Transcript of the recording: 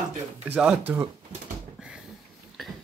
Esatto.